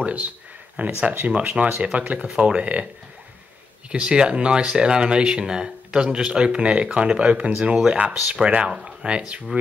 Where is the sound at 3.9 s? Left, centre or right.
Right.